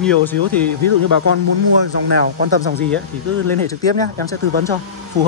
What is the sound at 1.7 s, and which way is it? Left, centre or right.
Speech, left.